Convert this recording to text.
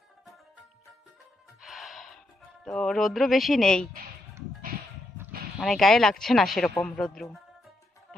তো রৌদ্র বেশি নেই, মানে গায়ে লাগছে না সেরকম রৌদ্র।